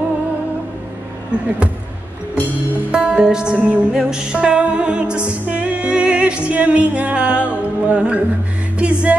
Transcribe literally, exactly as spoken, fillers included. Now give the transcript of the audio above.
Deste-me o meu chão, teceste a minha alma, fizeste.